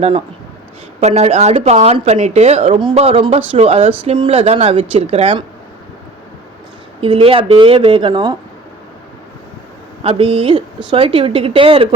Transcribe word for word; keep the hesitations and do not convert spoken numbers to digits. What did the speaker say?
விடணும். இப்போ நான் அடுப்பை ஆன் பண்ணிவிட்டு ரொம்ப ரொம்ப ஸ்லோ, அதாவது ஸ்லிம்மில் தான் நான் வச்சுருக்கிறேன். இதுலேயே அப்படியே வேகணும். அப்படி சொயட்டி விட்டுக்கிட்டே இருக்கும்.